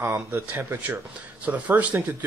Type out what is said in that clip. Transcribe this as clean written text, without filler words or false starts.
the temperature. So the first thing to do